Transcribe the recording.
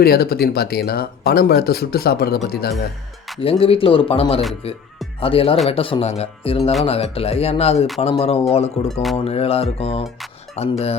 Video எதை பற்றின்னு பார்த்தீங்கன்னா, பனம்பழத்தை சுட்டு சாப்பிட்றத பற்றி தாங்க. எங்கள் வீட்டில் ஒரு பனைமரம் இருக்குது. அது எல்லோரும் வெட்ட சொன்னாங்க. இருந்தாலும் நான் வெட்டலை. ஏன்னா அது பனைமரம் ஓலை கொடுக்கும், நிழலாக இருக்கும். அந்த